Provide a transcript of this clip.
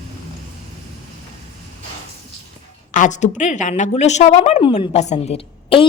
আজ দুপুরের রান্নাগুলো সব আমার মন পছন্দের। এই।